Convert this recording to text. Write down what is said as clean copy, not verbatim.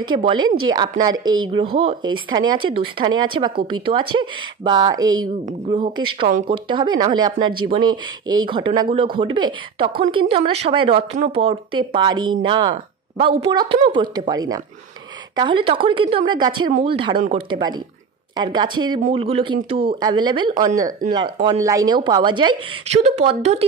বলেন যে আপনার এই গ্রহ এই স্থানে আছে, দুস্থানে আছে বা কুপিত আছে, বা এই গ্রহকে স্ট্রং করতে হবে, না হলে আপনার জীবনে এই ঘটনাগুলো ঘটবে, তখন কিন্তু আমরা সবাই রত্ন পড়তে পারি না বা উপরত্নও পড়তে পারি না। তাহলে তখন কিন্তু আমরা গাছের মূল ধারণ করতে পারি। আর গাছের মূলগুলো কিন্তু অ্যাভেলেবেল অনলাইনেও পাওয়া যায়। শুধু পদ্ধতি।